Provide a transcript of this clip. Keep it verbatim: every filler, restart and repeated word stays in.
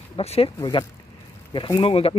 Đất sét và gạch, gạch không nung, gạch.